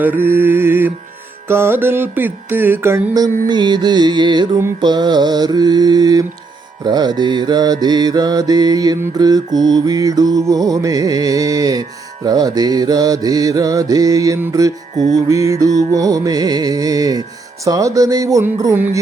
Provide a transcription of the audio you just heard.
காதல் பித்து கண்ணன் மீது ஏறும் பாரு. ராதே ராதே ராதே என்று கூவிடுவோமே, ராதே ராதே ராதே என்று கூவிடுவோமே. சாதனை ஒன்றும்.